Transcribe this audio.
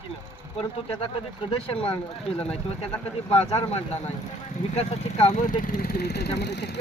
परंतु त्याचा कधी प्रदर्शन केलं नाही किंवा त्याचा कधी बाजार मांडला नाही. विकासाची कामं देखील केली, त्याच्यामध्ये.